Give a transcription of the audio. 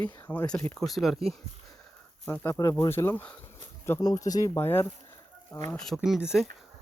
আমার SL hit করছিল আর কি। তারপরে বসেছিলাম, যখন বুঝতেছি বায়ার শৌখিন নিতেছে।